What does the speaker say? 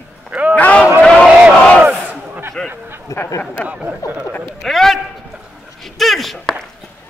Schön. Stillstand!